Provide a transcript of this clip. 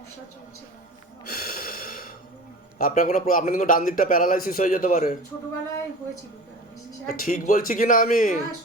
সমস্যা চলছে। আপনার কিন্তু ডান দিকটা প্যারালাইসিস হয়ে যেতে পারে। ছোটবেলায় হয়েছিল প্যারালাইসিস। ঠিক বলছি কি না আমি? হ্যাঁ।